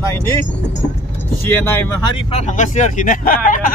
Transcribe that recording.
नायनि CNI माहारिफ्रा थांगासिनो आरोखि ने।